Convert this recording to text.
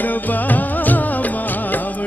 Garba.